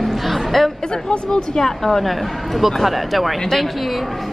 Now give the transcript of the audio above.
Is it possible to get... Oh no, we'll cut it, don't worry. Thank you.